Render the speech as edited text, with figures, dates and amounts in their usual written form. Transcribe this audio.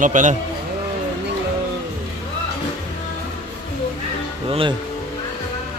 Nó phải này. Đúng rồi.